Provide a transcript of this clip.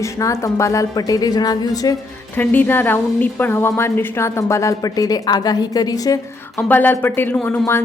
નિષ્ણાત અંબાલાલ પટેલે જણાવ્યું છે. ઠંડીના રાઉન્ડની પણ હવામાન નિષ્ણાત અંબાલાલ પટેલે આગાહી કરી છે. અંબાલાલ પટેલનું અનુમાન.